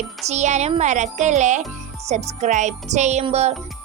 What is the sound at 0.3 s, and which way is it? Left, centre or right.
Music, right.